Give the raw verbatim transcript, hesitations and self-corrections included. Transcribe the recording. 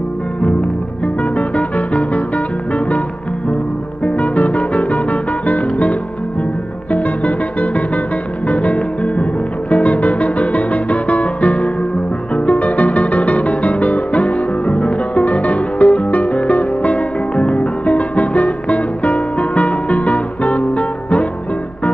(no speech)